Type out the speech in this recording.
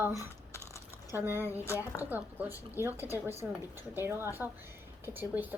저는 이게 핫도그가 무거워서 이렇게 들고 있으면 밑으로 내려가서 이렇게 들고 있었.